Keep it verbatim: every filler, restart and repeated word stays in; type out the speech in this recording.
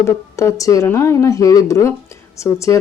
ದತ್ತ ಚೇರಣ ಏನೋ ಹೇಳಿದ್ರು. So chair.